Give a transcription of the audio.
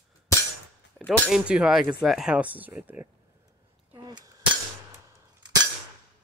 And don't aim too high because that house is right there. Okay.